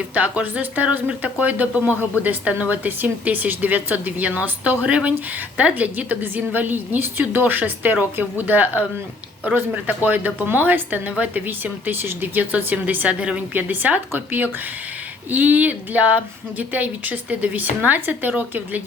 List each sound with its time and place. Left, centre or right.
0.1 s speech: right